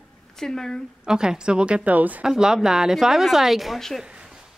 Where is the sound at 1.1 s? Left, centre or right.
Centre.